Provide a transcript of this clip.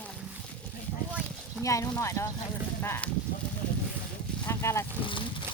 คุณยายหนูน้อยเนาะเขาเอิ้นป้า ทางกาฬสินธุ์